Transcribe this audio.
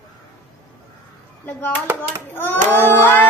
लगाओ लगाओ।